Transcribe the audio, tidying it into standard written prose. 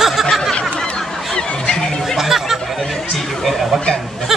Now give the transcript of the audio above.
นะครับผม มีชื่อป้ายฟังไว้นะฮะ GUN อ่านว่ากันนะค